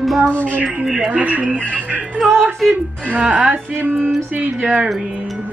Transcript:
Baho kay Kuya asim. Ano asim? Maasim si Jerry.